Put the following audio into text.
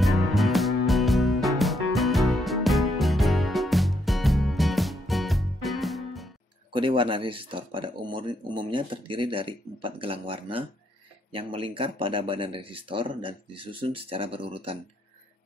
Kode warna resistor pada umumnya terdiri dari 4 gelang warna yang melingkar pada badan resistor dan disusun secara berurutan.